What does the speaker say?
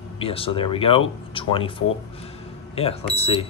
Yeah, so there we go, 24. Yeah, let's see.